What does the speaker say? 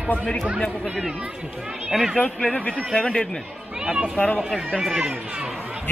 मेरी कंपनी आपको करके देगी and insurance claim है विद 7 डेज में आपका सारा वर्क डन करके देंगे।